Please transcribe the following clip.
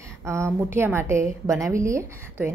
મુઠિયા માટે બનાવી લઈએ. તો.